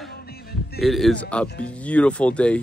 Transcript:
It is a beautiful day.